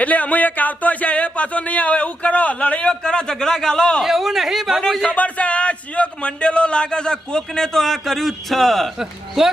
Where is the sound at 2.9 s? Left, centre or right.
Centre.